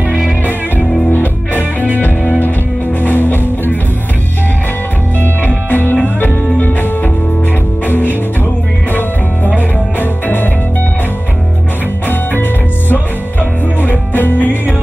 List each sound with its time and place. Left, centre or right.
1.1 s music: left
5.2 s music: left
9.6 s music: left
12.1 s music: left